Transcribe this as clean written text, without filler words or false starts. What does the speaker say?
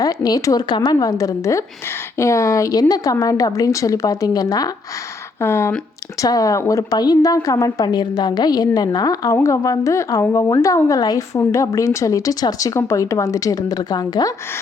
நேற்று ஒரு கமெண்ட் வந்திருந்து, என்ன கமெண்ட் அப்படின்னு சொல்லி பார்த்தீங்கன்னா, ஒரு பையன்தான் கமெண்ட் பண்ணியிருந்தாங்க. என்னென்னா, அவங்க வந்து அவங்க உண்டு அவங்க லைஃப் உண்டு அப்படின்னு சொல்லிட்டு சர்ச்சுக்கும் போயிட்டு வந்துட்டு இருந்திருக்காங்க.